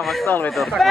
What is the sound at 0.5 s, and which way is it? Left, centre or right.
Speech, centre.